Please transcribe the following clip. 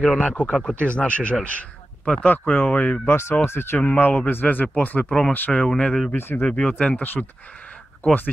Onako kako ti znaš i želiš. Pa tako je, baš se osjećam malo bez veze posle promašaja u nedelju, mislim da je bio centaršut. Kostić.